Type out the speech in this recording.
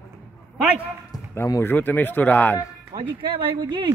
Vai! Tamo junto e misturado. Pode crer, barrigudinho.